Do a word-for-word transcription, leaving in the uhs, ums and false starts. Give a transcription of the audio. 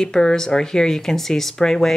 Or here you can see Sprayway.